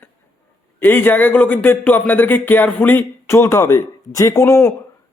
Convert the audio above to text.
এই জায়গাগুলো কিন্তু একটু আপনাদেরকে কেয়ারফুলি চলতে হবে। যে কোনো